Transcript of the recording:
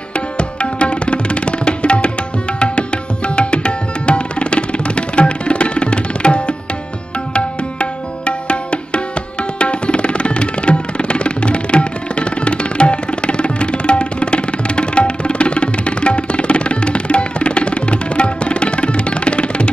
(no speech)